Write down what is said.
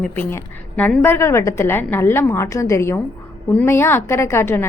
ஆரம்பிப்பீங்க. நண்பர்கள் வட்டத்தில் நல்ல மாற்றம் தெரியும். உண்மையாக அக்கறை காட்டுற.